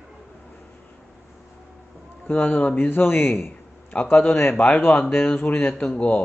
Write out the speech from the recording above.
그나저나 민성이 아까 전에 말도 안 되는 소리 냈던 거.